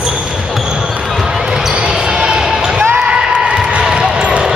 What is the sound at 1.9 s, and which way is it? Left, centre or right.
Basketball bounce, centre.